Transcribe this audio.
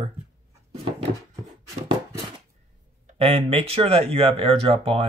And make sure that you have AirDrop on.